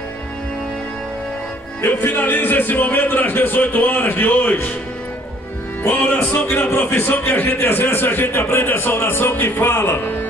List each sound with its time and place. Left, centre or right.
1.8 s a man's voice: left
5.9 s a man's voice: left